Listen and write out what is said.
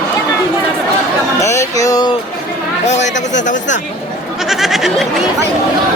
Thank you. Okay, tapos na, tapos na.